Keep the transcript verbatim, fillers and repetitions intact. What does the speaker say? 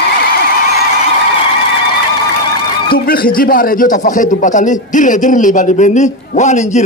Dubbi kijibaa reediyoo tafakee dubbatanii dirree dirri liibanii beenni waan hin jirre.